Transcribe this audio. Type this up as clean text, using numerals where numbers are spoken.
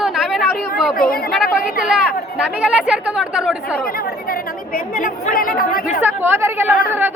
ನಾವೇನ್ ಅವ್ರಿಗೆ ಇದ್ ಮಾಡಕ್ ಹೋಗಿದ್ದಿಲ್ಲ, ನಮಗೆಲ್ಲ ಸೇರ್ಕೊಂಡ್ ನೋಡ್ತಾರೆ ನೋಡಿ ಸರ್. ಬಿಡ್ಸಕ್ ಹೋದರಿಗೆಲ್ಲ ಹೊಡೆದಿರೋದು.